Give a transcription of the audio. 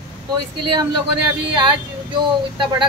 तो इसके लिए हम लोगों ने अभी आज जो इतना बड़ा।